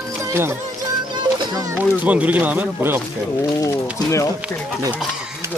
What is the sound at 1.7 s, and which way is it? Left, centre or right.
Speech, centre.